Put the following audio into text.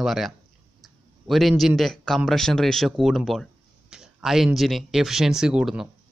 പറയാം. ഒരു എഞ്ചിന്റെ കംപ്രഷൻ റേഷ്യോ കൂടുമ്പോൾ ആ എഞ്ചിന് എഫിഷ്യൻസി കൂടുന്നു.